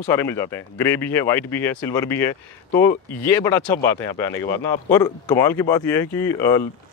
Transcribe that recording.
सारे मिल जाते हैं, ग्रे भी है, वाइट भी है, सिल्वर भी है। तो ये बड़ा अच्छा बात है यहाँ पे आने के बाद ना। और कमाल की बात यह है कि